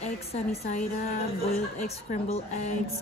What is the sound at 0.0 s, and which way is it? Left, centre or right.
Speech, centre.